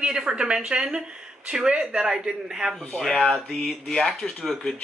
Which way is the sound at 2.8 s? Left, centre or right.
Centre.